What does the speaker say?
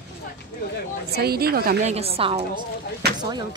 所以呢個咁樣嘅獸，所有。